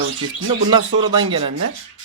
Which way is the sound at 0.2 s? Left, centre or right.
Right.